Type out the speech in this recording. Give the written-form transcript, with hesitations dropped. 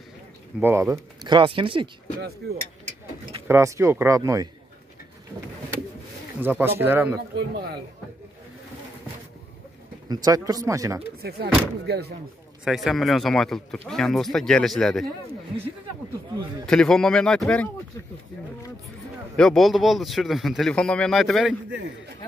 Bo'ladi. Краски nechik? Краска yo'q. Краски yo'q, родной. Запаска lar ham Qo'yilmagan. Necha aytib tursiz mashina? 89 kelishamiz. 80 million so'm aytilib turibdi ekan, do'stlar, kelishiladi. Telefon nomerini aytib bering. Yo'q, bo'ldi, bo'ldi, tushirdim. Telefon nomerini aytib bering.